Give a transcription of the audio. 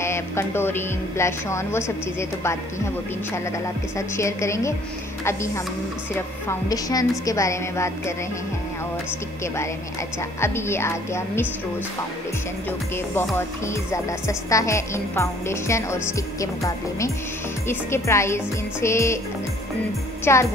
Contouring, blush on, वो सब चीज़ें तो बात की हैं, वो भी इंशाअल्लाह ताला आपके साथ शेयर करेंगे। अभी हम सिर्फ फाउंडेशंस के बारे में बात कर रहे हैं और स्टिक के बारे में। अच्छा, अभी ये आ गया मिस रोज़ फाउंडेशन, जो कि बहुत ही ज़्यादा सस्ता है इन फाउंडेशन और स्टिक के मुकाबले में। इसके प्राइस इनसे 4।